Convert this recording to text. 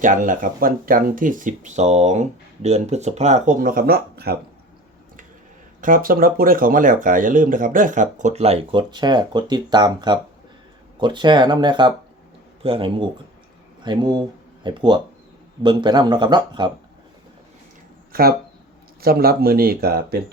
จันทร์แหละครับ วันจันทร์ที่ 12 เดือนพฤษภาคมเนาะครับเนาะครับ ครับสำหรับผู้ได้เข้ามาแล้วก็อย่าลืมนะครับเด้อครับกดไลค์กดแชร์กดติดตามครับ กดแชร์นำแน่ครับ เพื่อให้หมู่ให้พวกเบิ่งไปนำเนาะครับเนาะครับ ครับสำหรับมื้อนี้ก็เป็น